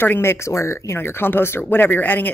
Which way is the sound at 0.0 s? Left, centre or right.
Left.